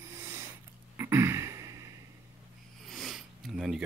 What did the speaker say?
And then you